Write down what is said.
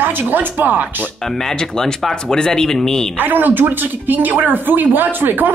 Magic lunchbox. What, a magic lunchbox? What does that even mean? I don't know, dude. It's like he can get whatever food he wants from it. Come over